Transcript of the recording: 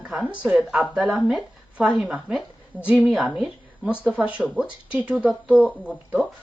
Khan, Syed Abdal Ahmed, Fahim Ahmed, Jimmy Amir, Mostafa Sabuj, Titu Dutta Gupta,